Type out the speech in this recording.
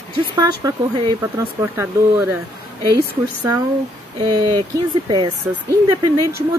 Despacho para correio, para transportadora, excursão, 15 peças, independente de modelo.